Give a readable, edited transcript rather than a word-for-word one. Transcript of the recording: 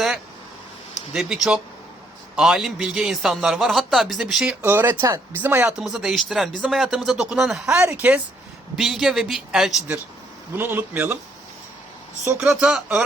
De birçok alim, bilge insanlar var. Hatta bize bir şey öğreten, bizim hayatımızı değiştiren, bizim hayatımıza dokunan herkes bilge ve bir elçidir. Bunu unutmayalım. Sokrat'a